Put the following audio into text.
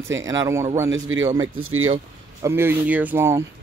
And I don't want to run this video and make this video a million years long.